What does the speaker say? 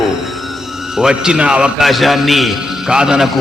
వచ్చిన అవకాశాన్ని కాదనకు.